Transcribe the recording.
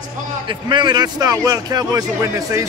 If Manly don't start well, Cowboys will win this easy.